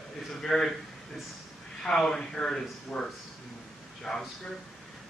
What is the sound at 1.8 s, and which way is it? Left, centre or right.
A man's voice, centre.